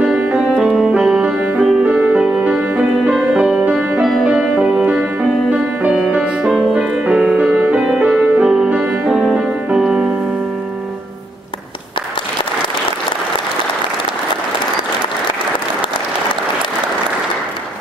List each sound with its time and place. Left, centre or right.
0.0 s music: centre